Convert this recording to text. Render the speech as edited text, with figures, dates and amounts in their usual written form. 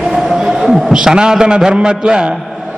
சனாதன தர்மத்தில்.